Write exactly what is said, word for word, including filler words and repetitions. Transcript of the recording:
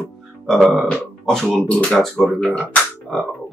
অশোভন কোনো কাজ করে না।